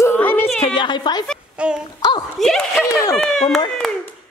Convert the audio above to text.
Hi, Miss. Can I get a high five? Oh, thank you. One more.